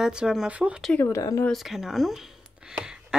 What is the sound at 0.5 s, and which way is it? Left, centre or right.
Speech, right.